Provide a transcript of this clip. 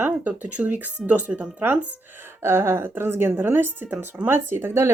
Тобто чоловік з досвідом трансгендерності, трансформації і так далі.